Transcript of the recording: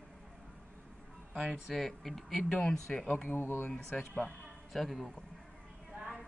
And it don't say OK Google in the search bar. It's OK Google.